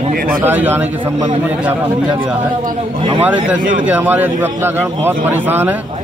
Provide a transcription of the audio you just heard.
उनको हटाए जाने के संबंध में ज्ञापन दिया गया है। हमारे तहसील के हमारे अधिवक्तागण बहुत परेशान हैं।